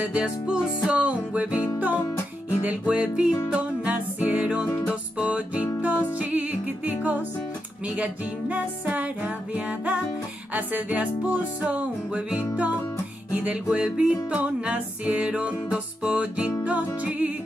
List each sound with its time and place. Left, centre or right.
0.0 s music: centre
2.9 s music: centre